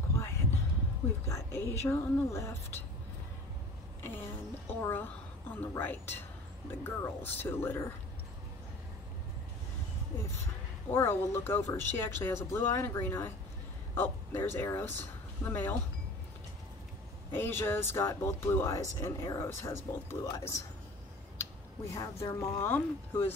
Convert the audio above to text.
Quiet. We've got Asia on the left and Aura on the right. The girls to the litter. If Aura will look over, she actually has a blue eye and a green eye. Oh, there's Eros, the male. Asia's got both blue eyes and Eros has both blue eyes. We have their mom, who is